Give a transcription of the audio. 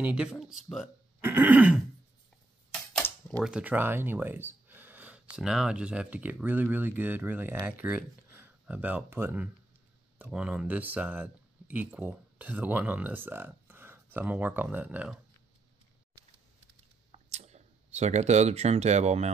Any difference, but worth a try anyways. So now I just have to get really, really good, really accurate about putting the one on this side equal to the one on this side. So I'm gonna work on that now. So I got the other trim tab all mounted.